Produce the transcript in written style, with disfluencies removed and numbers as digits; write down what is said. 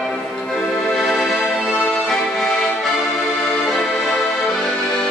(no speech)